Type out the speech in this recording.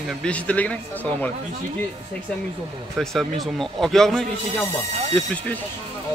5 litrligini? Assalomu alaykum. 5 2 80 ming so'm bo'ladi. 80 ming so'mdan. Oq yog'ni? 5 ham bor. 75.